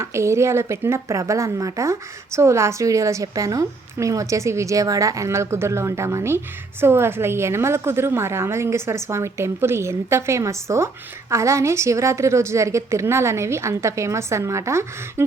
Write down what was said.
ఏరియాలో పెట్టిన ప్రభలు అనమాట. సో లాస్ట్ వీడియోలో చెప్పాను మేము వచ్చేసి విజయవాడ యనమలకుదురులో ఉంటామని. సో అసలు ఈ యనమలకుదురు మా రామలింగేశ్వర స్వామి టెంపుల్ ఎంత ఫేమస్సో అలానే శివరాత్రి రోజు జరిగే తిరునాళ్ళు అనేవి అంత ఫేమస్ అనమాట.